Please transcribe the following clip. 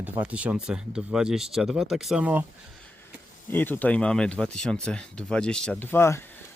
2022 tak samo. I tutaj mamy 2022.